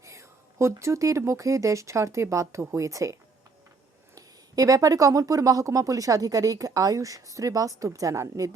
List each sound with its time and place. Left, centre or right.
0.0 s a sound: right
0.8 s speech: right
4.1 s speech: right